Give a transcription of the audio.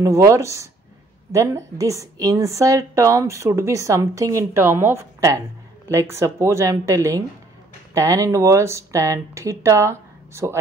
Inverse, then this inside term should be something in term of tan. Like suppose I am telling tan inverse tan theta, so.